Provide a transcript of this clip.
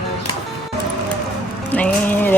นี่